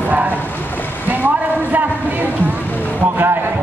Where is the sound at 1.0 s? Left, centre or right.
Right.